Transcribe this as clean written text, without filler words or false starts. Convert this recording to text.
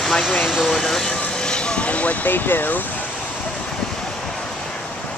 My granddaughter and what they do.